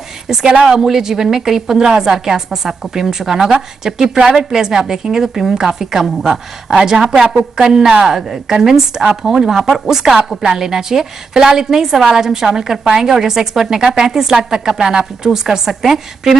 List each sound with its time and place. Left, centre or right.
0.3 s a woman's voice: centre